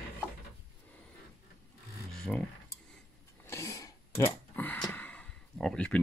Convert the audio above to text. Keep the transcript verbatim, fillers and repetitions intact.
So. Ja, auch ich bin